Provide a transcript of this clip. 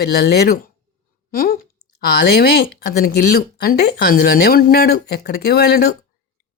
పిల్లలు లేరు. ఆలయమే అతనికి ఇల్లు, అంటే అందులోనే ఉంటున్నాడు, ఎక్కడికి వెళ్ళడు.